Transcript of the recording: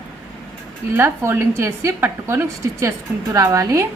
ఇలా ఫోల్డింగ్ చేసి పట్టుకొని స్టిచ్ చేసుకుంటూ రావాలి.